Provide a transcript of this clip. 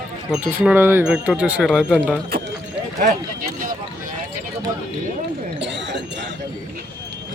మరి చూస్తున్నాడు కదా, ఈ వ్యక్తి వచ్చేసి రైతు అంట.